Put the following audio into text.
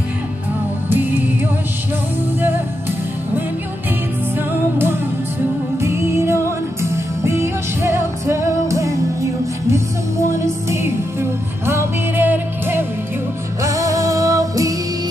I'll be your shoulder when you need someone to lean on. Be your shelter when you need someone to see you through. I'll be there to carry you. I'll be